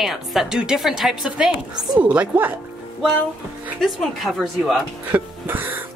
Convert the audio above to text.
Pants that do different types of things. Ooh, like what? Well, this one covers you up.